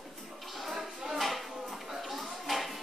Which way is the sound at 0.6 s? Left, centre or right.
Centre.